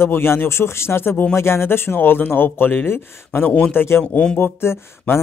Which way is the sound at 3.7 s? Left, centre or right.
Left.